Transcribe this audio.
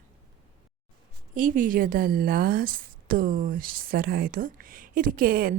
ಈ ವಿಡಿಯೋದ ಲಾಸ್ಟು ಸರ ಇದು. ಇದಕ್ಕೆ.